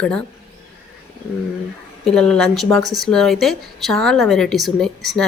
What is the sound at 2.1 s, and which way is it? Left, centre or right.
Speech, centre.